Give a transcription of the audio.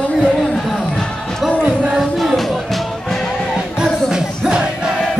Ramiro Huanca. Vamos, Ramiro. Eso es.